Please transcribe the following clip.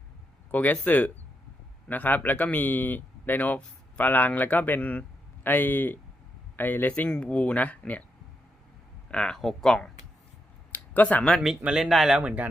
โกเกสึ นะครับ แล้วก็มีไดโนฟารัง แล้วก็เป็นไอ Racing Bull นะ เนี่ย หกกล่อง ก็สามารถ mix มาเล่นได้แล้วเหมือนกัน